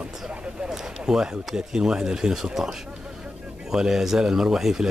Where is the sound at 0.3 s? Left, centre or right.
Right.